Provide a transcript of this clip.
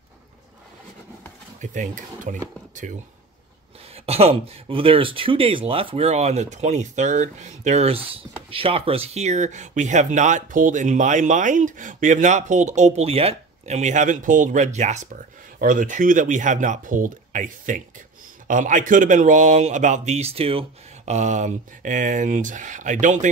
I think 22. There's 2 days left. We're on the 23rd. There's chakras here. We have not pulled, in my mind, we have not pulled Opal yet, and we haven't pulled Red Jasper, are the two that we have not pulled, I think. I could have been wrong about these two, and I don't think